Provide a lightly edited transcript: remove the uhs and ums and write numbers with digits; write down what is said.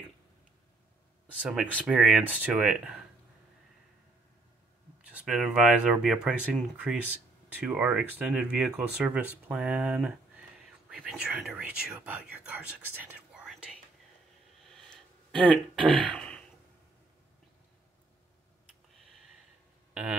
Some experience to it. Just been advised there will be a price increase to our extended vehicle service plan. We've been trying to reach you about your car's extended warranty.